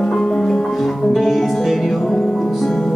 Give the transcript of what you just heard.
Misterioso.